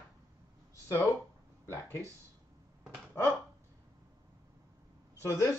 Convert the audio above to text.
So, black case. Oh. So this